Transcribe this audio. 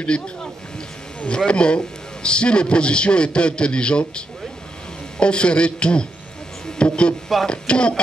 Unique. Vraiment, si l'opposition était intelligente, on ferait tout pour que partout.